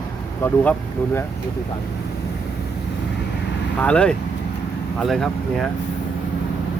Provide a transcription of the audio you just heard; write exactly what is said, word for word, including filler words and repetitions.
เราดูครับดูเนื้อดูสีสัน ผ่าเลย ผ่าเลยครับนี่ฮะ